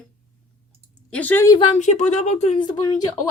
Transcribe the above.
Jeżeli wam się podobał, to nie zapomnijcie o